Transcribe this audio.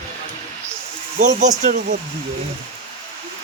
গোল পোস্টের উপর দিয়ে।